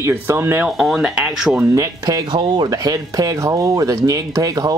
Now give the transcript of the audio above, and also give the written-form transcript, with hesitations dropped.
Your thumbnail on the actual neck peg hole or the head peg hole or the neck peg hole.